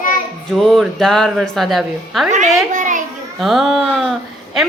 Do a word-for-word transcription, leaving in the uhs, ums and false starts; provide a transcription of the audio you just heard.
જોરદાર વરસાદ આવ્યો. આવ્યો ને? હા, એમ.